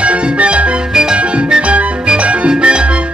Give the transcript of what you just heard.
(no speech)